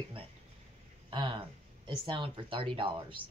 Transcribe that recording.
Is selling for $30.